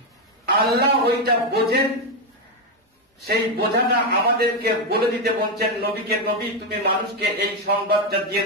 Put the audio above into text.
আল্লাহ ওইটা বোঝেন, সেই বোঝাটা আমাদেরকে বলে দিতে বলছেন নবীকে, নবী তুমি মানুষকে এই সংবাদটা দিয়ে।